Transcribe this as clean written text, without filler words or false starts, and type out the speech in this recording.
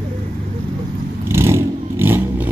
(no speech)